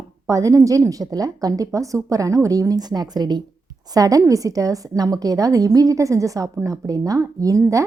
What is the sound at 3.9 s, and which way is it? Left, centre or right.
A woman's voice, right.